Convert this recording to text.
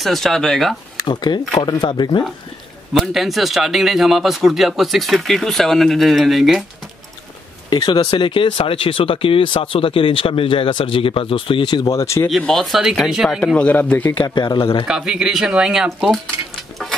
से स्टार्ट रहेगा। Okay, cotton fabric में 110 से स्टार्टिंग रेंज हमारे पास कुर्ती आपको 650 टू 700 दे देंगे। 110 से लेके 650 तक की, 700 तक की रेंज का मिल जाएगा सर जी के पास दोस्तों। ये चीज बहुत अच्छी है। ये बहुत सारी क्रिएशन पैटर्न वगैरह आप देखें क्या प्यारा लग रहा है। काफी क्रिएशन आएंगे आपको।